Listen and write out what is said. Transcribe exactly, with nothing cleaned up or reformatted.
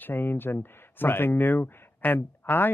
Change and something Right. new. And I